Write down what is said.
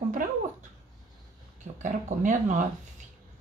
Comprar outro, que eu quero comer 9.